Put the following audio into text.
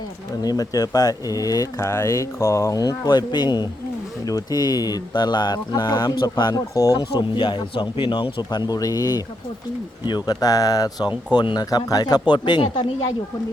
วันนี้มาเจอป้าเอ๋ขายของกล้วยปิ้ง อยู่ที่ตลาดน้ำสะพานโค้งสุ่มใหญ่สองพี่น้องสุพรรณบุรี ข้าวโพดปิ้ง อยู่กับตาสองคนนะครับ ขายข้าวโพดปิ้ง ไม่ใช่ตอนนี้ยายอยู่คนเดียว.